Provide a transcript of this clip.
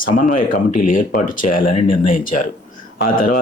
సమన్వయ కమిటీలు ఏర్పాటు చేయాలని నిర్ణయించారు. ఆ తర్వాత.